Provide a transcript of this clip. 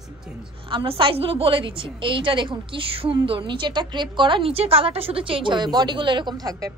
আমরা সাইজগুলো বলে দিচ্ছি। এইটা দেখুন কি সুন্দর, নিচেরটা ক্রেপ করা, নিচের কালারটা শুধু চেঞ্জ হবে, বডিগুলো এরকম থাকবে।